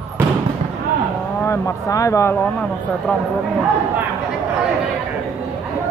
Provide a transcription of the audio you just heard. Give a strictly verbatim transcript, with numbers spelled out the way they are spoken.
ហើយម៉ាត់សាយបាទល្អណាស់មកខ្សែត្រង់ខ្លួន។